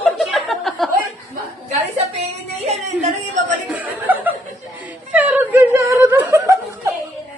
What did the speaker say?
Uy, galing sa pingin niya yan. Eh. Talagang ibabalik ko. Sharon ka, Sharon.